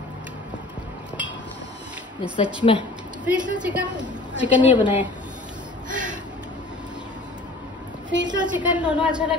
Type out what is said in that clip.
सच में। फिश और chicken. Chicken नहीं बनाया। फिश और चिकन दोनों अच्छा लगा।